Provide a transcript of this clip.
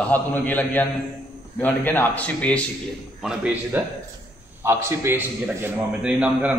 13 කියලා කියන්නේ මේවට කියන්නේ අක්ෂි පේශි කියලා. මොන පේශිද? අක්ෂි පේශි කියලා කියන්නේ. මම මෙතනින් නම් කරන්න.